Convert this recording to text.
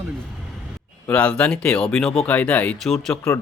রাজধানীতে অভিনব কায়দায় চোর চক্র।